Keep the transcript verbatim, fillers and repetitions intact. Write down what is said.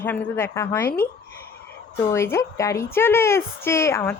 সামনে তো দেখা হয়নি। তো এই যে গাড়ি চলে এসছে আমার।